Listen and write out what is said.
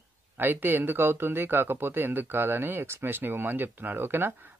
అయితే ఎందుకు అవుతుంది, కాకపోతే ఎందుకు కాదని ఎక్స్ప్లెనేషన్ ఇవ్వమని చెప్తున్నాడు. ఓకేనా?